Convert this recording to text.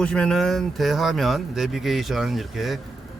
보시면은 대화면 내비게이션 이렇게.